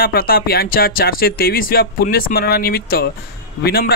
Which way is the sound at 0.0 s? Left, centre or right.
Left.